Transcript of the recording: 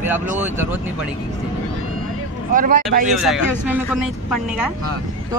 फिर आप लोगों को ज़रूरत नहीं पड़ेगी किसी की। और भाई ये सब के उसमें मेरे को नहीं पढ़ने का है। हाँ। तो।